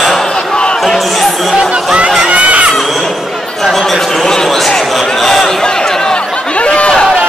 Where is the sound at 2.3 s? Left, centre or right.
Right.